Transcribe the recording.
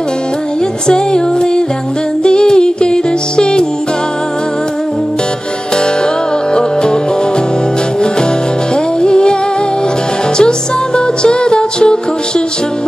温暖也最有力量的你给的星光。哦哦哦哦，嘿耶，就算不知道出口是什么。